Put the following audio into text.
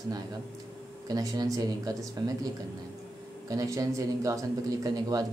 आएगा connection and sharing का, तो इस पर हमें क्लिक करना है। Connection and sharing के ऑप्शन पर क्लिक करने के बाद।